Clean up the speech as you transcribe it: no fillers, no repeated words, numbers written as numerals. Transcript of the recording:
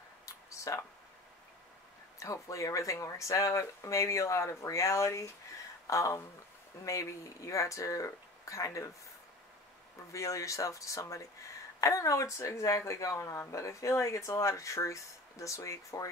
So, hopefully everything works out. Maybe a lot of reality. Maybe you have to kind of reveal yourself to somebody. I don't know what's exactly going on, but I feel like it's a lot of truth this week for